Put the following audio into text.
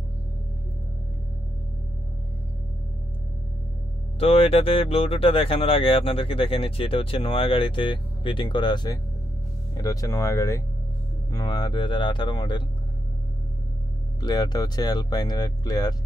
তো এটাতে ব্লুটুথটা দেখানোর আগে আপনাদেরকে দেখে নিচ্ছি, এটা হচ্ছে নোয়া গাড়িতে ফিটিং করা আছে। এটা হচ্ছে নোয়া গাড়ি, নোয়া 2018 মডেল। প্লেয়ারটা হচ্ছে অ্যালপাইনের প্লেয়ার।